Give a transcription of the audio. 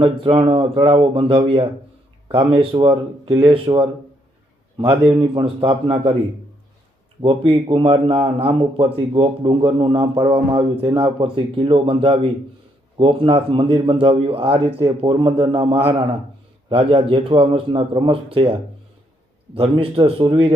જ ત્રણ તળાવો બંધાવ્યા. કામેશ્વર, કિલેશ્વર મહાદેવની પણ સ્થાપના કરી. ગોપીકુમારના નામ ઉપરથી ગોપ ડુંગરનું નામ પાડવામાં આવ્યું. તેના ઉપરથી કિલ્લો બંધાવી ગોપનાથ મંદિર બંધાવ્યું. આ રીતે પોરબંદરના મહારાણા રાજા જેઠવા વંશના ક્રમશ થયા. ધર્મિષ્ઠ સુરવીર.